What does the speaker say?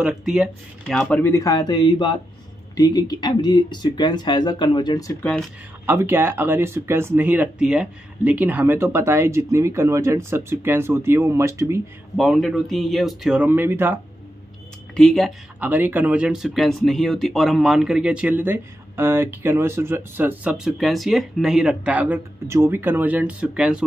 रखती है, यहाँ पर भी दिखाया था यही बात, ठीक है, कि every sequence has a convergent sequence. अब क्या है, अगर ये सीक्वेंस नहीं रखती है, लेकिन हमें तो पता है जितनी भी कन्वर्जेंट सब सीक्वेंस होती है वो must be bounded होती है, ये उस थ्योरम में भी था, ठीक है। अगर ये कन्वर्जेंट सीक्वेंस नहीं होती और हम मान करके चल लेते कि कन्वर्जेंट सब सीक्वेंस ये नहीं रखता है, अगर जो भी कन्वर्जेंट सीक्वेंस।